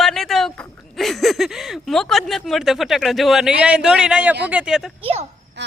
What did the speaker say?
તો મોકો જ નથી મળતો ફટાકડા જોવાનો. એ અહીં દોડીને અહીંયા પૂગે ત્યાં તો. કયો?